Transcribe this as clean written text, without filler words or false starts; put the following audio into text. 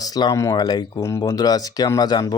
আসসালামু আলাইকুম বন্ধুরা, আজকে আমরা জানবো।